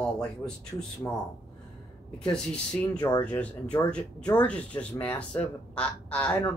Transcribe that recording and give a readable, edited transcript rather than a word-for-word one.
Like it was too small. Because he's seen George's, and George is just massive. I don't